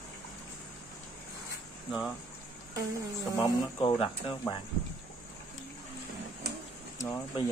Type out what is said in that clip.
Đó, xà bông nó cô đặc đó các bạn. Đó, bây giờ.